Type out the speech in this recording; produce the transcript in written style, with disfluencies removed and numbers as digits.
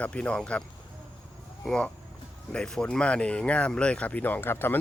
ครับพี่น้องครับ เงาะ ได้ฝนมานี่งามเลยครับพี่น้องครับถ้ามัน